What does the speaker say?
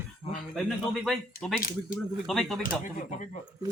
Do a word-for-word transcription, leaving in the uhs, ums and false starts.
Bay, nang tubig bay. Tubig. Tubig, tubig, tubig. Tubig, tubig daw, tubig. Tubig.